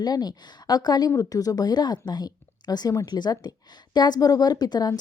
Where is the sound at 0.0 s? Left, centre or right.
Left.